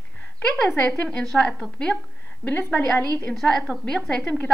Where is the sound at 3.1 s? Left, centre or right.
Centre.